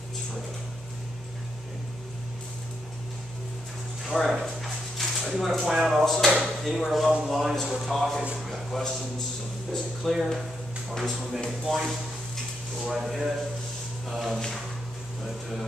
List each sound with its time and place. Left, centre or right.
4.1 s speech: centre
4.9 s a sound: centre
5.8 s speech: centre